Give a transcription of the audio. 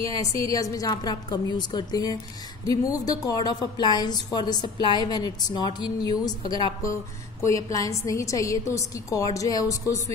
ऐसे एरियाज में जहाँ पर आप कम यूज़ करते हैं। Remove the cord of appliance for the supply when it's not in use. अगर आपको कोई अप्लायंस नहीं चाहिए तो उसकी कॉर्ड जो है उसको।